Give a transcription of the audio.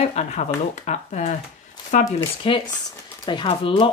And have a look at their fabulous kits. They have lots.